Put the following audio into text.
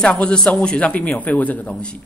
上或是生物学上并没有废物这个东西。